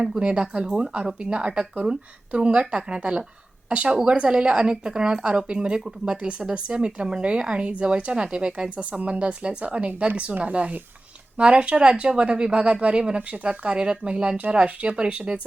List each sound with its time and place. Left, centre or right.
0.2 s a woman's voice: right